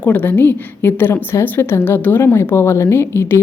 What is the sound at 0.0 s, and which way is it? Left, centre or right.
A woman's voice, centre.